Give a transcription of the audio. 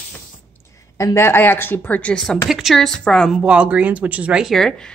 And that I actually purchased some pictures from Walgreens, which is right here.